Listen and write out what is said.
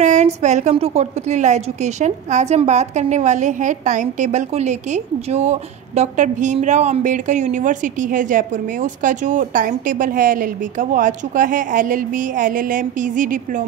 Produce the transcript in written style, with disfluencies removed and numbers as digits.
Friends, welcome to Kotputli law education. आज हम बात करने वाले हैं टाइम टेबल को लेके। जो डॉक्टर भीमराव अंबेडकर यूनिवर्सिटी है जयपुर में, उसका जो टाइम टेबल है एलएलबी का वो आ चुका है। LLB, LLM, PG diploma.